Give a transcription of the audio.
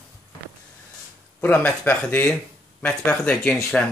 Bura mətbəxidir. Mətbəxi də genişləndirilib.